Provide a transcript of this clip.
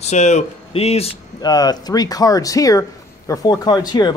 So these three cards here, or four cards here, have